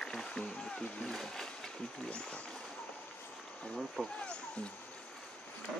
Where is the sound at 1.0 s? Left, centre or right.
Centre.